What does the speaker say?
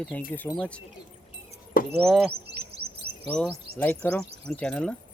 Thank you so much. તો like કરો અને ચેનલને.